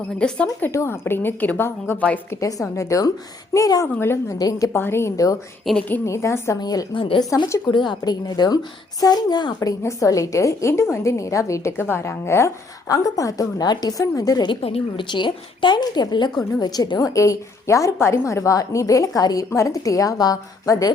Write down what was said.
வந்து சமைக்கட்டும் அப்படின்னு கிருபா அவங்க ஒய்ஃப் கிட்ட சொன்னதும் நேராக அவங்களும் வந்து இங்கே பாரு இந்து, இன்னைக்கு நீ தான் சமையல் வந்து சமைச்சு கொடு அப்படின்னதும் சரிங்க அப்படின்னு சொல்லிட்டு இந்து வந்து நேராக வீட்டுக்கு வராங்க. அங்கே பார்த்தோம்னா டிஃபன் வந்து ரெடி பண்ணி முடிச்சு டைனிங் டேபிளில் கொண்டு வச்சதும், ஏய் யார் பரிமாறுவா, நீ வேலைக்காரி மறந்துட்டியா, வா வந்து.